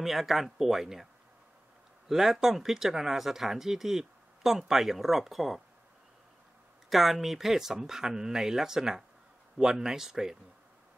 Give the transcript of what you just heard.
มีอาการป่วยเนี่ย และต้องพิจารณาสถานที่ที่ต้องไปอย่างรอบคอบ การมีเพศสัมพันธ์ในลักษณะ one night stand.